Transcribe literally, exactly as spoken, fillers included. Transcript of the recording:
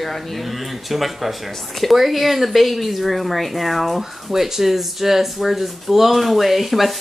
On you. Mm, too much pressure. We're here in the baby's room right now, which is just, we're just blown away by the